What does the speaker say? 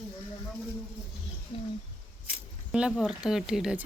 നല്ല പുറത്ത് കെട്ടിയിടുക.